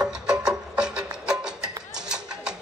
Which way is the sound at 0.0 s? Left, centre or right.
Centre.